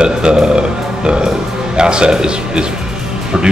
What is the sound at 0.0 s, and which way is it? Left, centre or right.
Speech, right.